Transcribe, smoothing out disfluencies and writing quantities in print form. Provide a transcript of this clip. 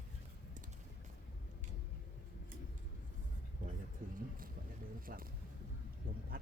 กว่าจะถึงกว่าจะเดินกลับ ลมพัด